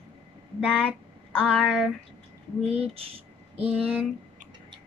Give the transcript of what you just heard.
That are rich in.